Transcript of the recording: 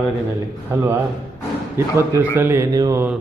ಕಾವೇರಿನಲ್ಲಿ ಅಲ್ವಾ? 20 ದಿವಸದಲ್ಲಿ ನೀವು.